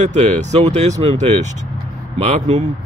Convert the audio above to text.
Leute, so, des mit dem Test. Magnum.